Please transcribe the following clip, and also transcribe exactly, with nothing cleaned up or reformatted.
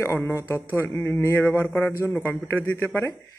অন্য তথ্য নিয়ে ব্যবহার করার জন্য কম্পিউটার দিতে পারে।